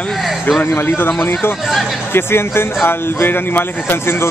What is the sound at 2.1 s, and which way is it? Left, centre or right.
Speech, left.